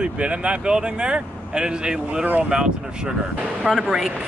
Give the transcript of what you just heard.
Been in that building there, and it is a literal mountain of sugar. We're on a break.